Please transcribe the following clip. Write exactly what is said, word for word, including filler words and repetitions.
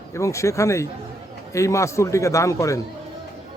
এবং সেখানেই এই মাস্তুলটিকে দান করেন।